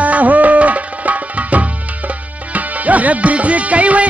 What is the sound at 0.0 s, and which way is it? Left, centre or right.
Music, right.